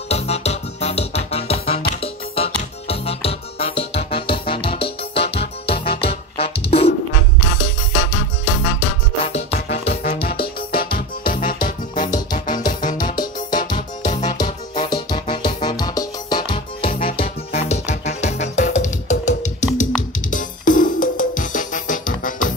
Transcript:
(no speech)